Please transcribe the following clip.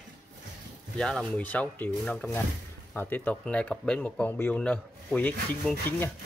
Giá là 16 triệu 500 ngàn. Và tiếp tục nay cập bến một con Pioneer QX949 nha.